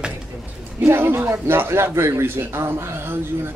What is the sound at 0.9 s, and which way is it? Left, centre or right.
A man's voice, right.